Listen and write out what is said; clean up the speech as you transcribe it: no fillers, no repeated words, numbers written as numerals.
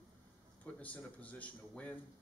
Putting us in a position to win.